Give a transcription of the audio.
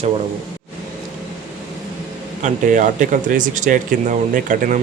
అంటే ఆర్టికల్ 368 కింద ఉండే కఠినమైన.